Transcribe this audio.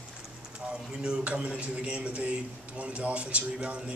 We knew coming into the game that they wanted the offensive rebound and they